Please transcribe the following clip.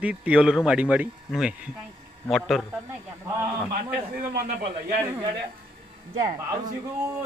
ଟିଅଲରୁ ମାଡ଼ି ମାଡ଼ି ନୁହେଁ, ମଟର। ମନେ ପଡିଲା ଇଆଡ଼େ। ମାଉସୀକୁ।